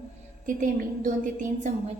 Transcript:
तिथे मी 2 ते 3 चम्मच.